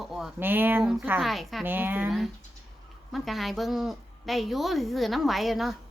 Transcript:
ออก แม่น โค้งค่ะ สุดท้ายค่ะ แม่น จังซี้นะ มันก็ให้เบิ่งได้อยู่สิซื้อนำไหวอะเนาะ